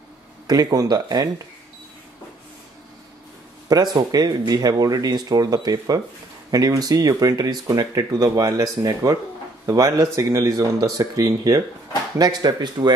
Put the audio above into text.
Click on the end. Press OK. We have already installed the paper and you will see your printer is connected to the wireless network. The wireless signal is on the screen here. Next step is to